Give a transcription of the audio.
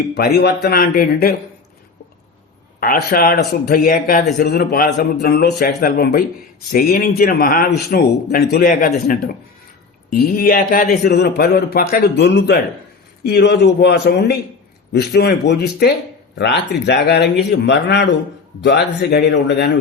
పరివర్తన అంటే ఏంటంటే ఆషాఢ శుద్ధ ఏకాదశి రోజున పాలసముద్రంలో శేషతల్పంపై శయనించిన మహావిష్ణువు, దాన్ని తొలి ఏకాదశి అంటాం. ఈ ఏకాదశి రోజున పలువురు పక్కకు దొల్లుతాడు. ఈరోజు ఉపవాసం ఉండి విష్ణువుని పూజిస్తే రాత్రి జాగారం చేసి మర్నాడు ద్వాదశి గడియలో ఉండగానే.